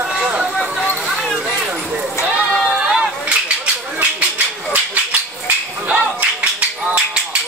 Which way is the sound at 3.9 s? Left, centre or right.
Right.